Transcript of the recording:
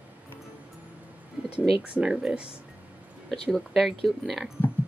It makes nervous, but you look very cute in there.